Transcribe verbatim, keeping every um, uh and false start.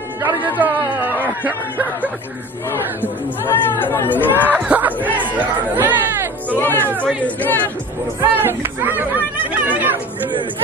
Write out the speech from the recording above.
Gotta get down.